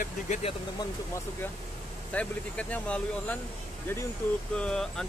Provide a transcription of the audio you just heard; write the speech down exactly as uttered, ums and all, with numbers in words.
Di gate ya teman-teman untuk masuk ya. Saya beli tiketnya melalui online. Jadi untuk ke